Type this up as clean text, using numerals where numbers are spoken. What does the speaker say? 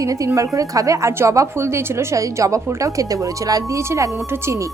দিনে 3 বার করে খাবে। আর জবা ফুল দিয়েছিল, সেই জবা ফুলটাও খেতে বলেছিল। আর দিয়েছিল এক মুঠো চিনি।